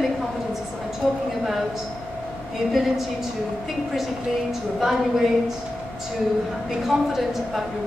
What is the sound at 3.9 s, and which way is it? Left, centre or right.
A woman's voice, centre.